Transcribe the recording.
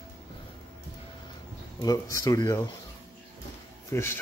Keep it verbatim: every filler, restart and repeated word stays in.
Little studio. Fish.